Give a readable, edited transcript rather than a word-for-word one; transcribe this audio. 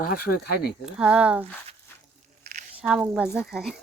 হাঁস হয়ে খায় নাই? হ্যাঁ, শামুক ভাজা খায়।